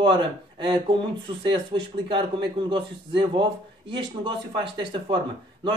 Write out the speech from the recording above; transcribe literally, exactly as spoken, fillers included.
Uh, com muito sucesso a explicar como é que o negócio se desenvolve, e este negócio faz-se desta forma. Nós